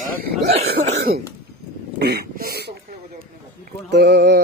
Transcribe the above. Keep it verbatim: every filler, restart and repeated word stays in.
तो।